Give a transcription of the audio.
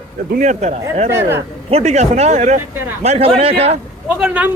দুনিয়ার তারা এর ফটিক আছে না, এর মাইর খাবো না একা। ওর নাম।